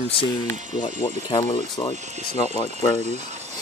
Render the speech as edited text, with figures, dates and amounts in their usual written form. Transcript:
Seeing like what the camera looks like, it's not like where it is.